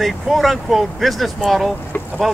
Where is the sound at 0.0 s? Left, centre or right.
Centre.